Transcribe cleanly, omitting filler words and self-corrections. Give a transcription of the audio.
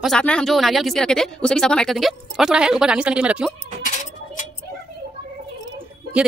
और साथ में हम जो नारियल घिस के रखे थे उसे भी सब हम ऐड कर देंगे। और थोड़ा है ऊपर गार्निश करने के लिए मैं रखी हूँ। ये।